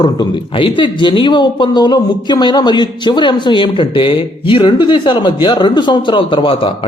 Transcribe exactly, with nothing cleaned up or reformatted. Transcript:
ఉంటుంది. అయితే జెనీవా ఒప్పందంలో ముఖ్యమైన మరియు చివరి అంశం ఏమిటంటే, ఈ రెండు దేశాల మధ్య రెండు సంవత్సరాల తర్వాత.